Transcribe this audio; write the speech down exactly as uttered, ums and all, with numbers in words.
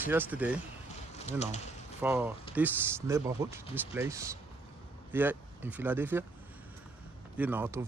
Yesterday, you know, for this neighborhood, this place here in Philadelphia, you know, to.